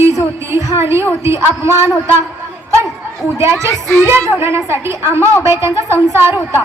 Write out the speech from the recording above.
होती, हानी होती, अपमान होता, पण उद्याचे सूर्य घडवण्यासाठी आम्हा उभे त्यांचा संसार होता.